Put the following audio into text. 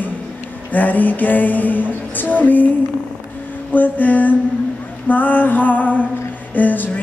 That he gave to me within my heart is.